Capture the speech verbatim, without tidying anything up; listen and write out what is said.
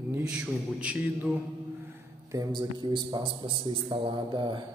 Nicho embutido. Temos aqui o espaço para ser instalada.